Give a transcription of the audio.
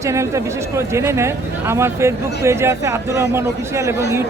চ্যানেলটা বিশেষ করে জেনে নেয়, আমার ফেসবুক পেজে আছে আব্দুর রহমান অফিসিয়াল এবং।